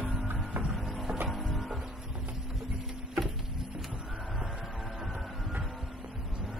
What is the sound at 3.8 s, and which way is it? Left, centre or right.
Music, centre.